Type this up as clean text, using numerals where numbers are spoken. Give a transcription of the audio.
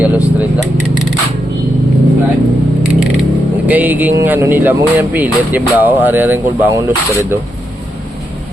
Yellow Street lang. Kay ging ano nila mo yung pilit yung blao ari rin kulbangon Los Street do.